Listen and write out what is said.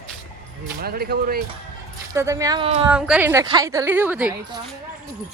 મને થોડી ખબર હોય. તો તમે આમ આમ કરીને ખાઈ તો લીધું બધું. તો અમે.